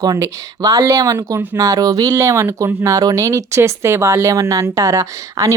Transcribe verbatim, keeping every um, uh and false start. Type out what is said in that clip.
వాళ్ళేమనుకుంటున్నారు, వీళ్ళేమనుకుంటున్నారు, నేను ఇచ్చేస్తే వాళ్ళేమన్నా అంటారా అని.